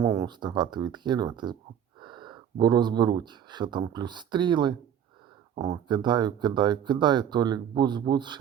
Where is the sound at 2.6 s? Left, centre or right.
Centre.